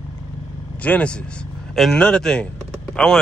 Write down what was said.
Genesis. And another thing, I want